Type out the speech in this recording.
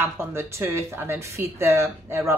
On the tooth and then feed the rubber.